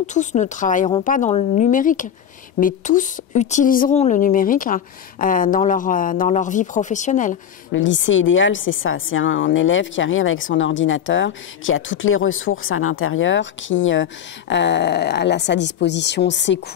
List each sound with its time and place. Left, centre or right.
0.0 s a woman's voice: centre
7.7 s a woman's voice: left